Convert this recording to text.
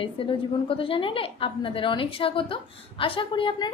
এসএলও জীবন কথা চ্যানেলে আপনাদের অনেক স্বাগত। আশা করি আপনারা